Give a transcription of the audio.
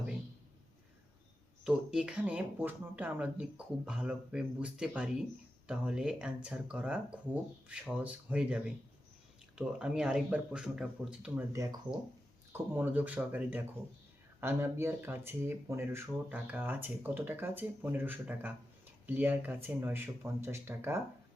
তো এখানে প্রশ্নটা আমরা যদি খুব ভালোভাবে বুঝতে পারি তাহলে অ্যান্সার করা খুব সহজ হয়ে যাবে। তো আমি আরেকবার প্রশ্নটা পড়ছি, তোমরা দেখো, খুব মনোযোগ সহকারে দেখো। আনাবিয়ার কাছে 1500 টাকা আছে। কত টাকা আছে? 1500 টাকা। লিয়ার কাছে 950 টাকা।